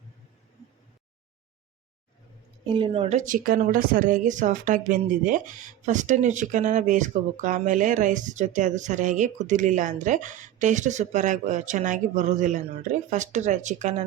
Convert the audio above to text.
ಇಲ್ಲಿ ನೋಡಿರಿ, ಚಿಕನ್ ಕೂಡ ಸರಿಯಾಗಿ ಸಾಫ್ಟಾಗಿ ಬೆಂದಿದೆ. ಫಸ್ಟ್ ನೀವು ಚಿಕನನ್ನು ಬೇಯಿಸ್ಕೋಬೇಕು. ಆಮೇಲೆ ರೈಸ್ ಜೊತೆ ಅದು ಸರಿಯಾಗಿ ಕುದಿಲಿಲ್ಲ ಅಂದರೆ ಟೇಸ್ಟು ಸೂಪರಾಗಿ ಚೆನ್ನಾಗಿ ಬರೋದಿಲ್ಲ ನೋಡಿರಿ. ಫಸ್ಟ್ ಚಿಕನನ್ನು.